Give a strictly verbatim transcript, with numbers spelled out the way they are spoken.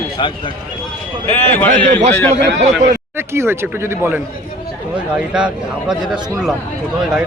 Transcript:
এটা কি হয়েছে একটু যদি বলেন। প্রথমে গাড়িটা আমরা যেটা শুনলাম, প্রথমে গাড়িটা।